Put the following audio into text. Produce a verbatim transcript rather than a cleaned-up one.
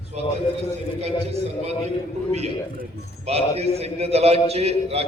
स्वातंत्र्य सैनिकांचे सन्माननीय कुटुंबीय, भारतीय सैन्य दलांचे.